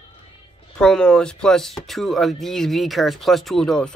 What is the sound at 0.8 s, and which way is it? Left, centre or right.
Speech, centre.